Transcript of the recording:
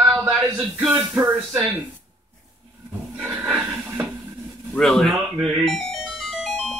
That is a good person. Really? Not me.